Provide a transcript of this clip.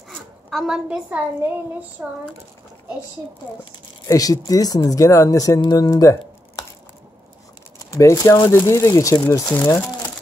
Ama biz anneyle şu an eşitiz. Eşit değilsiniz. Gene anne senin önünde. Belki ama dedeyi de geçebilirsin ya. Evet.